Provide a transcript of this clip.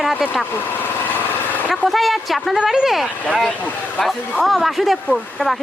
হাতের ঠাকুর। এটা কোথায় যাচ্ছে? আপনাদের বাড়িতে? ও বাসুদেবপুর। এটা।